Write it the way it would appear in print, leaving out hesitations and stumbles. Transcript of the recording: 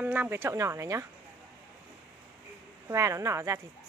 Năm cái chậu nhỏ này nhá. Hoa nó nở ra thì.